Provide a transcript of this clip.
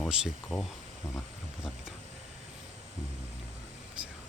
올 수 있고 그런 바다입니다. 보세요.